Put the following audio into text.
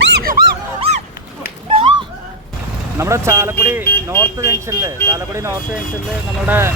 നമ്മുടെ ചാലക്കുടി നോർത്ത് ജംഗ്ഷനിൽ നമ്മുടെ.